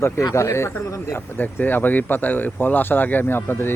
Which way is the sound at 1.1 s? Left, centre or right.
Left.